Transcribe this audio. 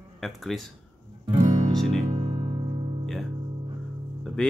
F kris di sini ya. Tapi